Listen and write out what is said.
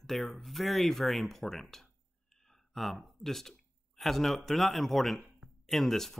They're very, very important. Just as a note, they're not important in this